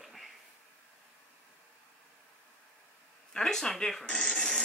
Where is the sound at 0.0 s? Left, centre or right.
Centre.